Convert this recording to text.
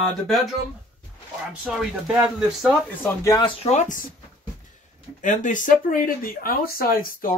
The bedroom, or I'm sorry, the bed lifts up. It's on gas struts. And they separated the outside storage.